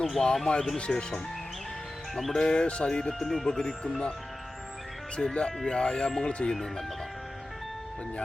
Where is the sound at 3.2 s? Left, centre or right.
Centre.